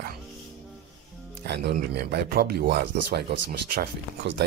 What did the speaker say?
I don't remember. I probably was. That's why I got so much traffic. Because